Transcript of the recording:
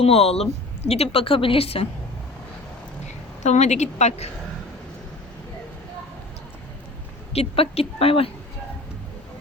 Mu oğlum? Gidip bakabilirsin. Tamam hadi git bak. Git bak git, bay bay.